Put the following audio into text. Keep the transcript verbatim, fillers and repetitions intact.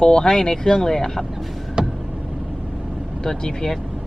ให้ในเครื่องเลยอะครับ ตัว จี พี เอส.